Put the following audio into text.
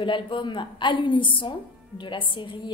L'album À l'unisson de la série.